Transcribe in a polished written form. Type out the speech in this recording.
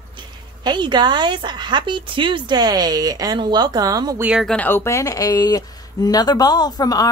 Hey you guys, happy Tuesday and welcome. We are going to open another ball from our